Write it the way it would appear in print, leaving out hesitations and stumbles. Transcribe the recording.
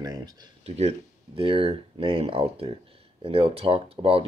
Names to get their name out there. And they'll talk about